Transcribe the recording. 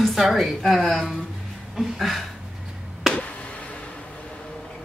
Sorry.